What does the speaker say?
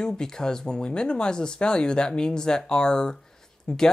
Because when we minimize this value, that means that our guess